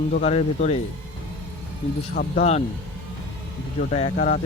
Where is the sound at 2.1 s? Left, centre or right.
Left.